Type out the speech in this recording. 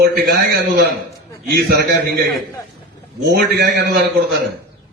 ಓಟಿಗಾಗಿ ಅನುದಾನ. ಈ ಸರ್ಕಾರ ಹಿಂಗಾಗೈತಿ, ಓಟಿಗಾಗಿ ಅನುದಾನ ಕೊಡ್ತಾರೆ.